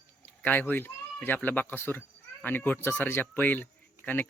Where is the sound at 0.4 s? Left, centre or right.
Left.